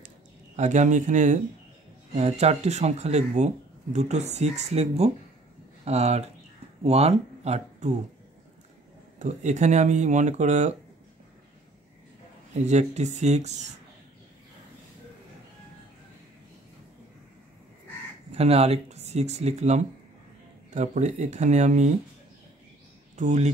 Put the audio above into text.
আগে আমি এখানে চারটি সংখ্যা লিখব, দুটো 6 লিখব আর 1 আর 2। তো এখানে আমি মনে করো এই যে একটি 6, এখানে আরেকটু 6 লিখলাম, তারপরে এখানে আমি 2।